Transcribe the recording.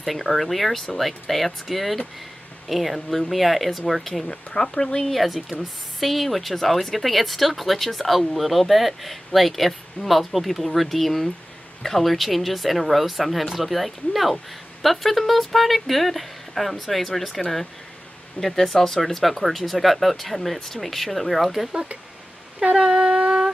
Thing earlier, so like that's good. And Lumia is working properly, as you can see, which is always a good thing. It still glitches a little bit, like if multiple people redeem color changes in a row, sometimes it'll be like, no. But for the most part, it's good. So anyways, we're just gonna get this all sorted. It's about 1:45, so I got about 10 minutes to make sure that we're all good. Look, ta-da!